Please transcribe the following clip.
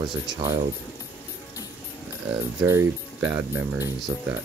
Was a child. Very bad memories of that.